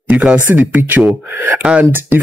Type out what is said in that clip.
You can see the picture, and if